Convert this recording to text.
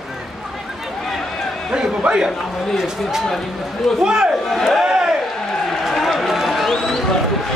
هيا. العملية كانت علي المثلوثي.